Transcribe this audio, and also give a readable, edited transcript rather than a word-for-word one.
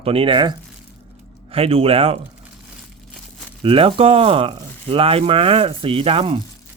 ตัวนี้นะ ให้ดูแล้ว แล้วก็ ลายม้าสีดำ